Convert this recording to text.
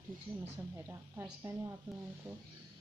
कीजिए मैं सुमेरा। आज मैंने आप लोगों को।